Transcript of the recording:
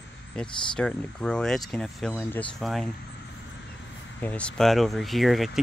It's starting to grow. That's gonna fill in just fine. Got a spot over here. I think